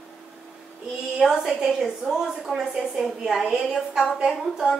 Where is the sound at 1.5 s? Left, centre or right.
Centre.